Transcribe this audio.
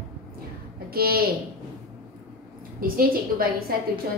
Okey. Di sini cikgu bagi satu contoh.